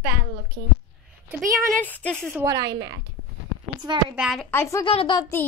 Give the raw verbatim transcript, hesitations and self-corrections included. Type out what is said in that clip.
Bad looking. To be honest, this is what I'm at. It's very bad. I forgot about the